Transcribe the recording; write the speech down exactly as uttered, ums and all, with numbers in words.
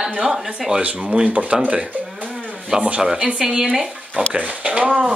No, no sé. Oh, es muy importante. Mm. Vamos a ver. Enséñeme. Ok. Oh.